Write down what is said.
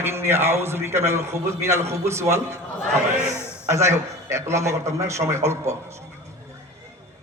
ইন্নী আউযু বিকা মিনাল খুবুস ওয়াল খাবাইস। আর যাই হোক, এত লম্বা করতাম না, সময় অল্প।